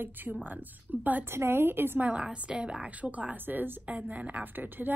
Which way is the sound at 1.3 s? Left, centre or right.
Right.